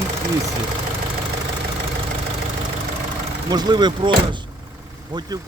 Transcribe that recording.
Місці. Можливий продаж.